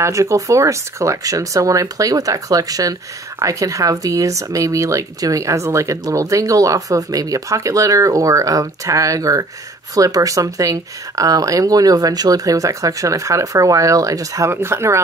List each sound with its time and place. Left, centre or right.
0.0 s speech: right
14.5 s speech: right